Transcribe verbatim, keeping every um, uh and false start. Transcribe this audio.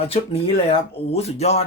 ชุดนี้เลยครับโอ้สุดยอด